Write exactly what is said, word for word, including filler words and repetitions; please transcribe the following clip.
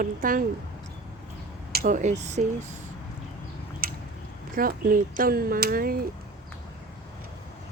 ตั้ง โอเอซิส เพราะมีต้นไม้